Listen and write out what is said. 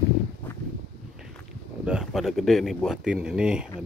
Udah pada gede nih buah tin ini.